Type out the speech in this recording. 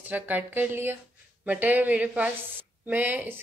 तरह कट कर लिया। मटर है मेरे पास, मैं इस।